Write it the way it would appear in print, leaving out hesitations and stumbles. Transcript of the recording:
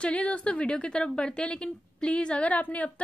चलिए दोस्तों, वीडियो की तरफ बढ़ते हैं, लेकिन प्लीज़ अगर आपने अब तक